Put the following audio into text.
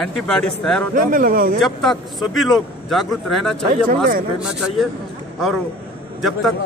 Antibodies तैयार होता है। जब तक सभी लोग जागरूक रहना चाहिए, मास्क पहनना चाहिए और जब तक।